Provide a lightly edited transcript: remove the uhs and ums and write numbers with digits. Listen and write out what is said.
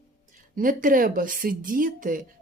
Не треба сидіти.